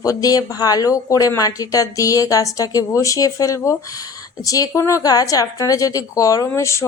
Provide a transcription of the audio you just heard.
উপর দিয়ে ভালো করে মাটিটা দিয়ে গাছটাকে বসিয়ে ফেলবো। যে কোনো গাছ আপনারা যদি গরমের